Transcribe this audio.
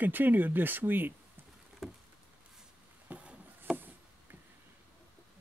Continued this week.